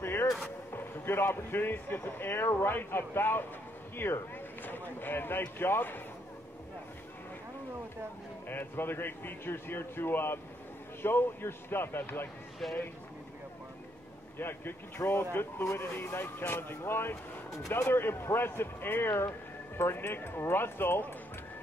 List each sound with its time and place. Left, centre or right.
0.0 s a sound: left
0.7 s speech: left
8.5 s speech: left
14.4 s speech: left